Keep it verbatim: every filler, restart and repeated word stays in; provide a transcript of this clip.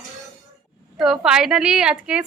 তো ফাইনালি আজকে।